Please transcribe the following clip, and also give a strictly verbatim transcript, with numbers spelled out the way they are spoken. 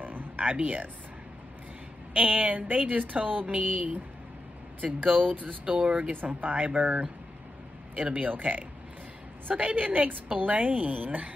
I B S. And they just told me to go to the store, get some fiber, it'll be okay. So they didn't explain.